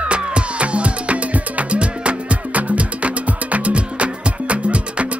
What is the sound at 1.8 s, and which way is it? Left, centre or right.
Music, right.